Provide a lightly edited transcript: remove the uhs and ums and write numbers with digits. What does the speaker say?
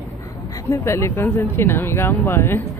Dia tak boleh concentrate nak ambil gambar eh.